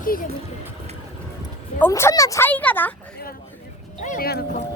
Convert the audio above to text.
엄청난 차이가 나. 내가 놓고.